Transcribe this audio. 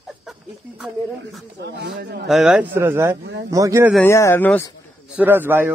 है भाइ, सुरज भाइ, म किन यहाँ हेर्नुहोस्, सुरज भाइ।